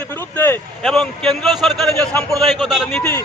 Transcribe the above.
বিরুদ্ধে এবং কেন্দ্র সরকারের যে সাম্প্রদায়িকতার নীতি।